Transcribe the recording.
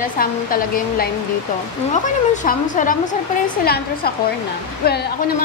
Salmon talaga yung lime dito. Okay naman siya. Masarap. Masarap pala yung cilantro sa corn, ah. Well, ako naman.